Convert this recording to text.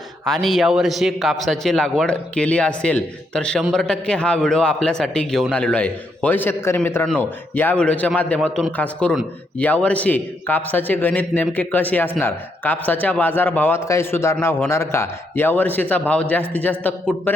आणि यावर्षी कापसाची लागवड केली असेल तर 100% हा व्हिडिओ आपल्यासाठी घेऊन आलेलो आहे. होय शेतकरी मित्रांनो, या व्हिडिओच्या माध्यमातून खास करून यावर्षी कापसाचे गणित नेमके कसे असणार, कापसाच्या बाजारभावात काही सुधारणा होणार का, यावर्षीचा भाव जास्तीत जास्त कुठपर्यंत.